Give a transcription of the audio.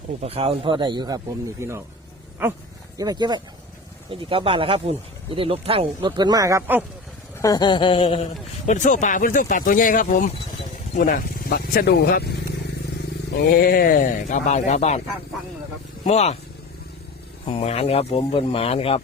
โอ้ปลาขาวมันพ่อได้อยู่ครับผมนี่พี่น้อง เอ้าเก็บไว้เก็บไว้ ไม่จีกลับบ้านแล้วครับคุณจะได้ลบทั้งรถเพิ่นมาครับ เอ้า เพิ่นโซ่ป่าเพิ่นโซ่ป่าตัวใหญ่ครับผม มูน่ะบักชะดูครับ นี่กลับบ้านกลับบ้าน ทางฟังเลยครับ มั่วหมานครับผมเพิ่นหมานครับ